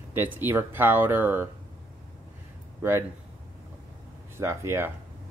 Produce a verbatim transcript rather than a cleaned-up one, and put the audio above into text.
That's either powder or red stuff, yeah.